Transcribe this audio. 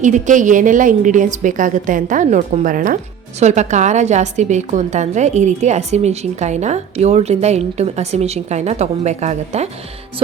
ಇದಕ್ಕೆ ಏನೆಲ್ಲ ಇಂಗ್ರೀಡಿಯೆಂಟ್ಸ್ ಬೇಕಾಗುತ್ತೆ ಅಂತ ನೋಡ್ಕೊಂಬರೋಣ. ಸ್ವಲ್ಪ ಖಾರ ಜಾಸ್ತಿ ಬೇಕು ಅಂತ ಅಂದರೆ ಈ ರೀತಿ ಹಸಿಮೆಣ್ಸಿನ್ಕಾಯಿನ 7ರಿಂದ 8 ಹಸಿಮೆಣ್ಸಿನ್ಕಾಯಿನ ತೊಗೊಬೇಕಾಗತ್ತೆ.